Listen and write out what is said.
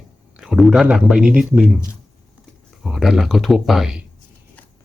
ขอดูด้านหลังใบนี้นิดนึง อ๋อด้านหลังก็ทั่วไป